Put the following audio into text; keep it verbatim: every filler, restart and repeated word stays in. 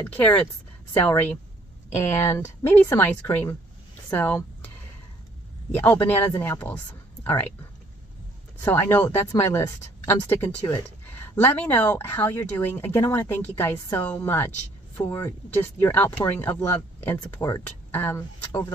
Carrots, celery, and maybe some ice cream. So, yeah, oh, bananas and apples. All right. So I know that's my list. I'm sticking to it. Let me know how you're doing. Again, I wanna thank you guys so much for just your outpouring of love and support, um, over the